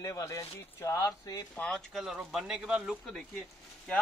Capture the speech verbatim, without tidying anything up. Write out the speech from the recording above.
वाले हैं जी चार से पांच कलर, और बनने के बाद लुक देखिए क्या।